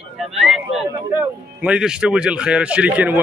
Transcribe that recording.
الله يدير شي تأويل ديال الخير، هادشي اللي كاين هو.